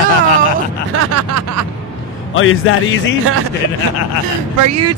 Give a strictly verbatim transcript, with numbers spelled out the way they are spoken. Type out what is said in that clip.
Oh, is that easy? For you.